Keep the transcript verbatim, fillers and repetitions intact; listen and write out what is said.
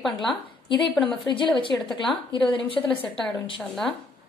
பண்ணலாம். இதை இப்போ நம்ம ஃப்ரிட்ஜில் வச்சு எடுத்துக்கலாம். இருபது நிமிஷத்தில் செட் ஆகிடும் இன்ஷால்லா.